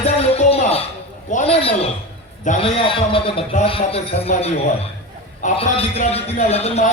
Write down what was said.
બધા લોકોમાં કોને મળો? જાનૈયા આપણા માટે બધા જ માટે સન્માનીય હોય. આપણા દીકરા દીકરીના લગ્નમાં.